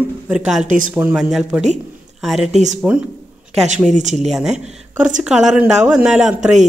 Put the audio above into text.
ഒരു 1/4 ടീസ്പൂൺ മഞ്ഞൾപ്പൊടി, 1/2 ടീസ്പൂൺ കാശ്മീരി ചില്ലിയാണ്. കുറച്ച് കളറുണ്ടാവും, എന്നാലും അത്രേ.